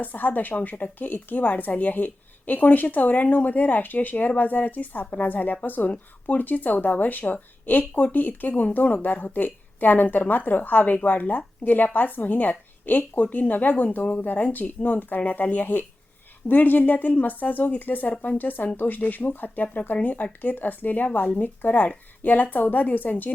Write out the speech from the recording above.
6.% इतकी वाढ झाली आहे. 1994मध्ये राष्ट्रीय शेअर बाजाराची स्थापना झाल्यापासून पुढची 14 वर्ष 1 कोटी इतके गुंतवणूकदार होते. त्यानंतर मात्र हा वेग वाढला. गेल्या 5 महिन्यात 1 कोटी नव्या गुंतवणूकदारांची नोंद करण्यात आली आहे. बीड जिल्ह्यातील मस्साजोग इथले सरपंच संतोष देशमुख हत्याप्रकरणी अटकेत असलेल्या वाल्मिक कराड याला 14 दिवसांची.